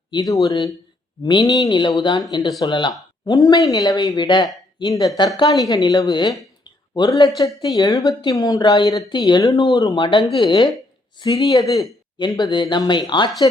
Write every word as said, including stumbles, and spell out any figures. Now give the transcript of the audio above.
இது ஒரு மினி நிலவுதான் என்று சொல்லலாம். உண்மை நிலவை விட இந்த தற்காலிக நிலவு ஒரு லட்சத்தி எழுபத்தி மூன்றாயிரத்தி எழுநூறு மடங்கு சிறியது என்பது நம்மை ஆச்சரிய.